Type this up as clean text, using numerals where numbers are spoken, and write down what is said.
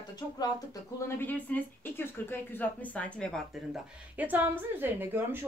Çok rahatlıkla kullanabilirsiniz. 240'a 260 santim ebatlarında. Yatağımızın üzerinde görmüş